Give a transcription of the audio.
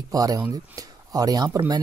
पा रहे होंगे। और यहाँ पर मैंने।